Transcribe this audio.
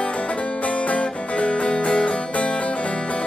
(no speech)